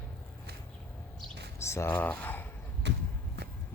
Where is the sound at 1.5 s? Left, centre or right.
Left.